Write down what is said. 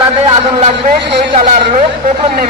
আগুন লাগবে সেই তলার লোক প্রথম নেমে।